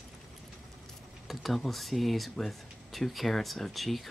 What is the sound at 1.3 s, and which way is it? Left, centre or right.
Speech, centre.